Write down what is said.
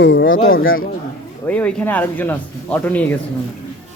ওরা তো অজ্ঞান। ওইখানে আরেকজন আছে, অটো নিয়ে গেছে মনে হয়।